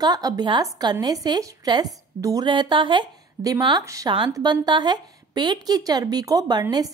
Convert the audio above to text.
का अभ्यास करने से स्ट्रेस दूर रहता है, दिमाग शांत बनता है, पेट की चर्बी को बढ़ने।